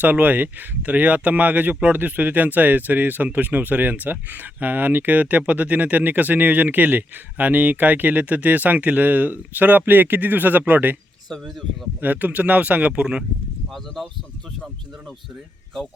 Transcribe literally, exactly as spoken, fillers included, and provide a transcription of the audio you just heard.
चालू आहे. तर हे आता मागे जो प्लॉट दिसतो ते त्यांचा आहे, श्री संतोष नवसरे यांचा. आणि क- त्या पद्धतीने त्यांनी कसे नियोजन केले आणि काय केले तर ते सांगतील. सर, आपले किती दिवसाचा प्लॉट आहे? सव्वीस दिवसाचा plot. अ, तुमचं नाव सांगा पूर्ण. माझं नाव संतोष रामचंद्र नवसरे, गाव.